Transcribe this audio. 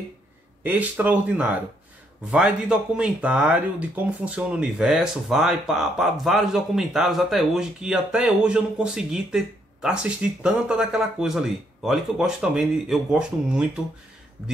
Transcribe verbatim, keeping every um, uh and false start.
Extraordinário. Vai de documentário de como funciona o universo, vai para vários documentários até hoje, que até hoje eu não consegui ter, assistir tanta daquela coisa ali. Olha que eu gosto também, de, eu gosto muito.